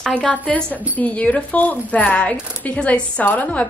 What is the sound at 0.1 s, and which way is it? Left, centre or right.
A woman's voice, left.